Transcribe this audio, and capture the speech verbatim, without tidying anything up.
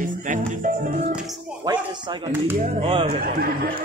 White is Saigon Heat. Oh, okay.